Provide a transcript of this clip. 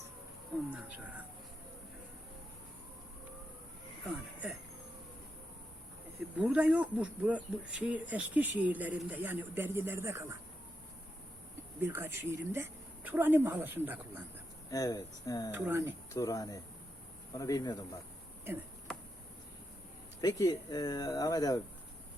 Ondan sonra. Yani, evet. Burada yok bu şiir, eski şiirlerimde, yani dergilerde kalan birkaç şiirimde Turani mahlasında kullandım. Evet. He. Turani. Turani. Onu bilmiyordum bak. Evet. Peki Ahmet abi.